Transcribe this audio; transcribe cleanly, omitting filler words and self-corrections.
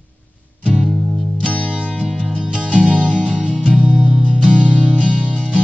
(no speech)